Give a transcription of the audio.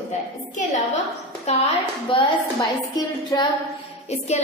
होता है। इसके अलावा कार, बस, बाइसिकल, ट्रक, इसके